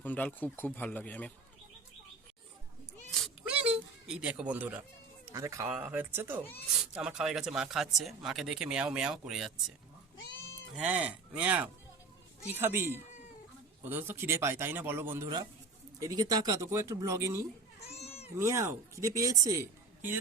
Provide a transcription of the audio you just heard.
এরকম ডাল খুব খুব ভালো লাগে। আমি এই দেখো বন্ধুরা, আমাদের খাওয়া হচ্ছে তো, আমার খাওয়া গেছে, মা খাচ্ছে, মাকে দেখে মেয়াও মেয়াও করে যাচ্ছে। হ্যাঁ মেয়াও, কি খাবি? ওদের তো খিদে পায়, তাই না বলো বন্ধুরা? এদিকে তাকা, তোকেও একটা ব্লগে নি। মিয়াও খিদে পেয়েছে, খিদে।